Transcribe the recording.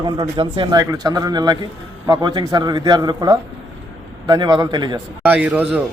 జనసేన నాయకులు చంద్రనీళ్ళకి, మా coaching centre విద్యార్థులకు కూడా ధన్యవాదాలు తెలియజేస్తున్నాం. ఈరోజు.